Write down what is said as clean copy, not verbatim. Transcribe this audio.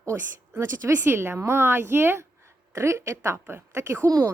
Ось, значить, весілля має три етапи, таких умовних.